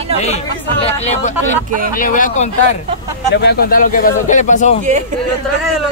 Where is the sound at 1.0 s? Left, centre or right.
Left.